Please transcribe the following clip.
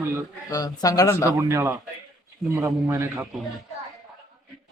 സങ്കടം ഉണ്ടോ? പുണ്യാള നമ്മുടെ അമ്മൂമ്മേനെ കാത്തു.